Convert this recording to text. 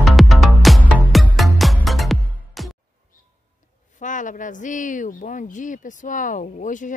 Fala, Brasil! Bom dia, pessoal! Hoje eu já